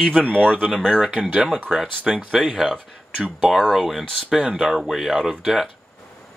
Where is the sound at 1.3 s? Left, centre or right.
Centre.